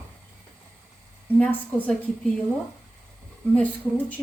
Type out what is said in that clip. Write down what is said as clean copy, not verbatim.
М'яско закипіло, ми скручуємо.